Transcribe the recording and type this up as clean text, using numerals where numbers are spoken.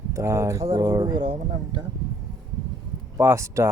তারপর 5টা।